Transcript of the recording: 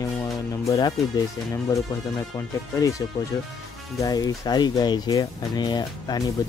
હું નંબર આપી દઈશ, એ નંબર ઉપર તમે કોન્ટેક કરી શકો છો. ગાય સારી ગાય છે અને આની બધી.